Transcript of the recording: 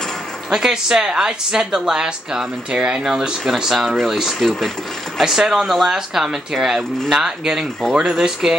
Like I said the last commentary, I know this is going to sound really stupid. I said on the last commentary, I'm not getting bored of this game.